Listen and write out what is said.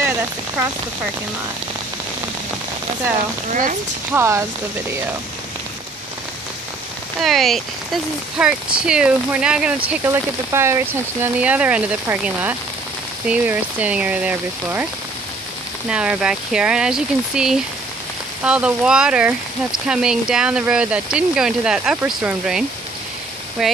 That's across the parking lot. So let's pause the video. All right, this is part two. We're now going to take a look at the bioretention on the other end of the parking lot. See, we were standing over there before. Now we're back here, and as you can see, all the water that's coming down the road that didn't go into that upper storm drain, right?